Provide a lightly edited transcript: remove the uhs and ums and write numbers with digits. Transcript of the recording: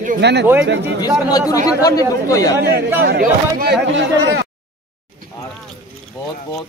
नहीं, कोई भी चीज जिसको मजदूरी कौन नहीं ढुकतो यार। और बहुत बहुत।